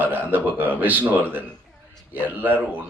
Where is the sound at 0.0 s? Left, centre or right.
Right.